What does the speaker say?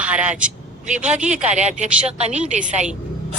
महाराज, विभागीय कार्याध्यक्ष अनिल देसाई.